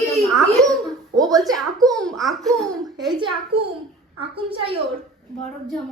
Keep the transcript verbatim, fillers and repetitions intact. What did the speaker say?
আকুম, ও বলছে আকুম আকুম, এই যে আকুম আকুম চাই ওর। বরফ জমা।